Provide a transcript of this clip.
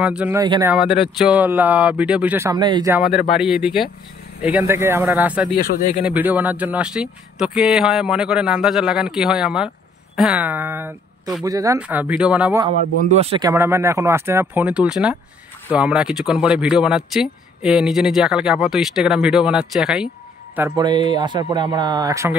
আমার জন্য এখানে আমাদের হচ্ছে ভিডিও অফিসের সামনে, এই যে আমাদের বাড়ি এইদিকে, এখান থেকে আমরা রাস্তা দিয়ে সোজা এখানে ভিডিও বানার জন্য আসছি। তো কে হয় মনে করেন আন্দাজা লাগান কে হয় আমার, হ্যাঁ তো বুঝে যান। ভিডিও বানাবো। আমার বন্ধু আসছে, ক্যামেরাম্যান এখনও আসছে না, ফোনই তুলছে না। তো আমরা কিছুক্ষণ পরে ভিডিও বানাচ্ছি। এ নিজে নিজে একালকে আপাতত ইনস্টাগ্রাম ভিডিও বানাচ্ছে একাই। তারপরে আসার পরে আমরা একসঙ্গে।